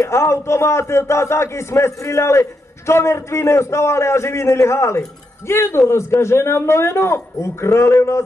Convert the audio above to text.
Автоматы, та так і сьме стріляли, што мертві не вставали, а живі не лягали. Діду, розкажи нам новину. Украли в нас